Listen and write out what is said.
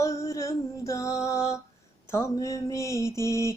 Bağrımda tam ümidi.